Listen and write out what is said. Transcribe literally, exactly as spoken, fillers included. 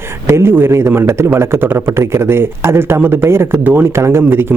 டெல்லி உயர்நீதிமன்றத்தில் வழக்கு தொடரப்பட்டிருக்கிறது. அதில் தமது பெயருக்கு தோனி களங்கம் விதிக்கும்.